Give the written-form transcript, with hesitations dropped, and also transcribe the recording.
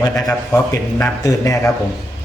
นะครับ ขอเป็นน้ำตื้นแน่ครับผม